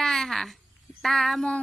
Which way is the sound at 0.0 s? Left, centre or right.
Centre.